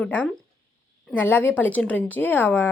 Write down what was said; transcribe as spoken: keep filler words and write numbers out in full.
விட்டேன். நல்லாவே பளிச்சுன்னு இருந்துச்சு. அவ.